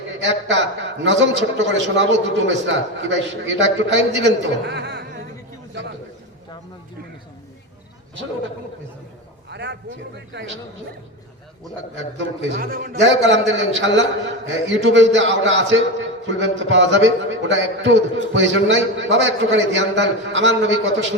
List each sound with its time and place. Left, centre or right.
0.2 s a man's voice: right
9.5 s a man's voice: right
12.1 s a man's voice: right